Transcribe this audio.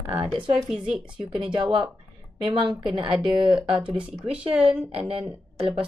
That's why physics you kena jawab memang kena ada tulis equation and then lepas.